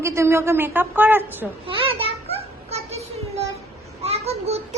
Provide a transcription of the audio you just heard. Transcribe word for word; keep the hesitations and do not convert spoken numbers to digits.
কি তুমি ওকে মেকআপ করাচ্ছ? হ্যাঁ, দেখো কত সুন্দর। এখন ঘুরতে।